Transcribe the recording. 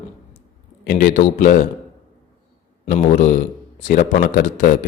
இன்றைய தொகுப்பில் நம்ம ஒரு சிறப்பான கருத்தை.